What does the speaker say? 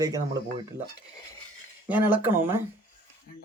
നമ്മൾ പോയിട്ടില്ല. ഞാൻ ഇളക്കണോ മേ?